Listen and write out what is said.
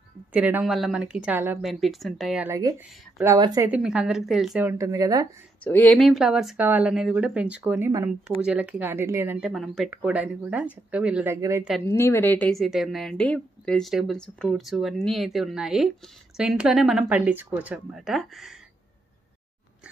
తినడం వల్ల మనకి చాలా బెనిఫిట్స్ ఉంటాయి. అలాగే ఫ్లవర్స్ అయితే మీకు అందరికీ తెలిసే ఉంటుంది కదా. సో ఏమేమి ఫ్లవర్స్ కావాలనేది కూడా పెంచుకొని మనం పూజలకి కానీ లేదంటే మనం పెట్టుకోవడానికి కూడా చక్కగా వీళ్ళ దగ్గర అయితే అన్ని వెరైటీస్ అయితే ఉన్నాయండి. వెజిటేబుల్స్, ఫ్రూట్స్ అన్నీ అయితే ఉన్నాయి. సో ఇంట్లోనే మనం పండించుకోవచ్చు అన్నమాట.